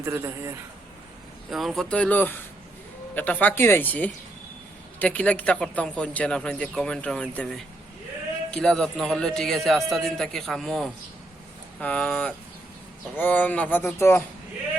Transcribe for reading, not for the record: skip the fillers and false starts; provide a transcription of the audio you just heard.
দেখে এখন কত হইলো, একটা ফাঁকি পাইছি। এটা কিলা কিতা করতাম কোনছেন আপনাদের কমেন্টের মাধ্যমে, কিলা যত্ন করলে ঠিক আছে। আস্তা দিন তাকে খামো। আর এখন আপাতত।